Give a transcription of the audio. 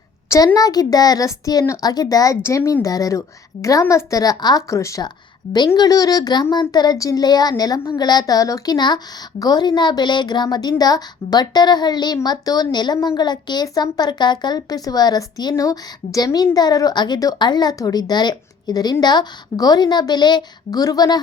ಚೆನ್ನಾಗಿದ್ದ ರಸ್ತೆಯನ್ನು ಅಗೆದ ಜಮೀನ್ದಾರರು, ಗ್ರಾಮಸ್ಥರ ಆಕ್ರೋಶ. ಬೆಂಗಳೂರು ಗ್ರಾಮಾಂತರ ಜಿಲ್ಲೆಯ ನೆಲಮಂಗಲ ತಾಲೂಕಿನ ಗೋರಿನಬೆಲೆ ಗ್ರಾಮದಿಂದ ಭಟ್ಟರಹಳ್ಳಿ ಮತ್ತು ನೆಲಮಂಗಲಕ್ಕೆ ಸಂಪರ್ಕ ಕಲ್ಪಿಸುವ ರಸ್ತೆಯನ್ನು ಜಮೀನ್ದಾರರು ಅಗೆದು ಹಳ್ಳ ತೋಡಿದ್ದಾರೆ. ಇದರಿಂದ ಗೋರಿನಬೆಲೆ, ಗುರುವನ.